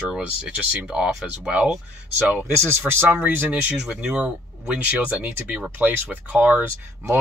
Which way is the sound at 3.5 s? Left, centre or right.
Centre.